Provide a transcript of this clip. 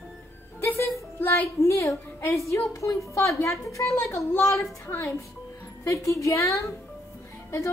This is like new and it's 0.5. You have to try like a lot of times. 50 gem. It's